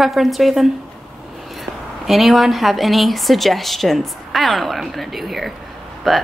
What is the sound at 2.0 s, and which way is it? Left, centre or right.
Speech, centre.